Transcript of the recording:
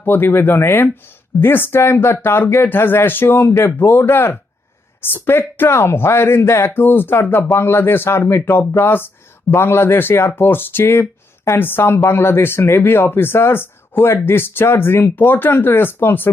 প্রতিবেদনে, this time the target has assumed a broader spectrum wherein the accused are the Bangladesh Army top brass, Bangladesh Air Force chief and some Bangladesh Navy officers who had discharged important responsibilities.